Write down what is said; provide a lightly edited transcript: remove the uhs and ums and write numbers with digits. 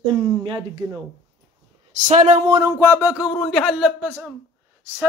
የሚያድግ ነው። ሰለሞን እንኳ በክብሩ እንዲህ አልለበሰም።